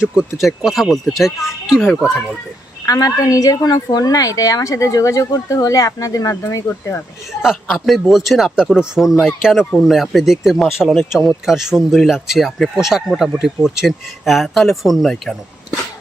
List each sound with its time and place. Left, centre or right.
0.3 s speech: centre
2.8 s a woman's voice: left
7.4 s speech: centre